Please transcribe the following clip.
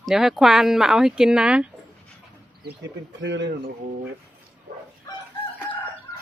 เดี๋ยวให้ควานมาเอาให้กินนะ กินที่เป็นเครือเลยหนูโอ้โห